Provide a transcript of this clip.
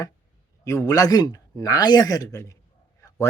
இவ்வுலகின் நாயகர்களே.